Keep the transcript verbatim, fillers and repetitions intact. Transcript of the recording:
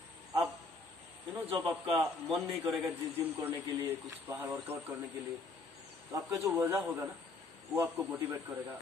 आप you know जब आपका मन नहीं करेगा जिम करने के लिए, कुछ बाहर वर्कआउट करने के लिए, तो आपका जो वजह होगा ना वो आपको मोटिवेट करेगा।